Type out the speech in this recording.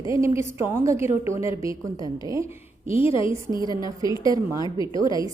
ನಿಮಗೆ ಸ್ಟ್ರಾಂಗ್ ಆಗಿರೋ ಟೋನರ್ ಬೇಕು ಅಂತಂದರೆ ಈ ರೈಸ್ ನೀರನ್ನು ಫಿಲ್ಟರ್ ಮಾಡಿಬಿಟ್ಟು ರೈಸ್.